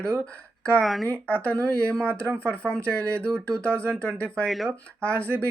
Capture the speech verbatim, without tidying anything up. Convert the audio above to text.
కానీ అతను ఏమాత్రం పర్ఫామ్ చేయలేదు. Two thousand twenty ఫైవ్లో ఆర్సీబీ.